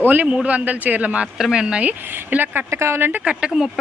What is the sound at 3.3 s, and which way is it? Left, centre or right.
Speech, centre.